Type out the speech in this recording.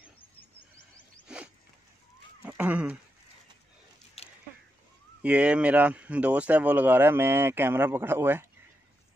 ये मेरा दोस्त है, वो लगा रहा है, मैं कैमरा पकड़ा हुआ है।